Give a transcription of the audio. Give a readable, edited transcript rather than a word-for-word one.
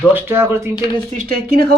10 টাকা করে তিনটে বিনস 30 টাকা কিনে খাবো।